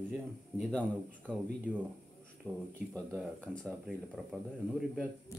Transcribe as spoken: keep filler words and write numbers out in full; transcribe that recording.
Друзья, недавно выпускал видео, что типа до конца апреля пропадаю. Но, ребят,